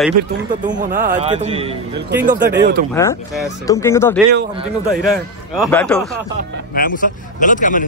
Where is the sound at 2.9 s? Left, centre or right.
Centre.